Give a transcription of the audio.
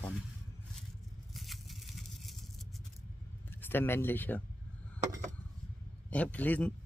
Das ist der männliche. Ich habe gelesen,